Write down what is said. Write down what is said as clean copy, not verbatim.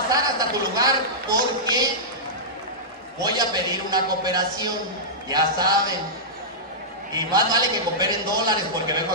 Pasar hasta tu lugar porque voy a pedir una cooperación, ya saben. Y más vale que cooperen dólares porque vengo.